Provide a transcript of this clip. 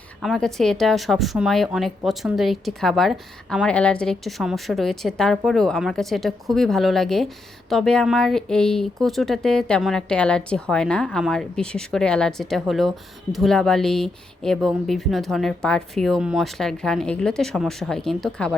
আমার কাছে এটা সব সময় অনেক পছন্দের একটি খাবার। আমার অ্যালার্জির একটু সমস্যা রয়েছে, তারপরেও আমার কাছে এটা খুবই ভালো লাগে। তবে আমার এই কচুটাতে তেমন একটা অ্যালার্জি হয় না। আমার বিশেষ করে অ্যালার্জিটা হলো ধুলাবালি এবং বিভিন্ন ধরনের পারফিউম, মশলার ঘ্রাণ, এগুলোতে সমস্যা হয়, কিন্তু খাবার।